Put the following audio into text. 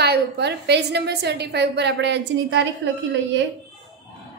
ઉપર, page number 75 ઉપર આપણે આજની તારીખ લખી લઈએ.